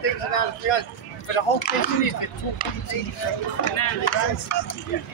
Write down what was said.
Things are down to 300. For the whole case, it's 280.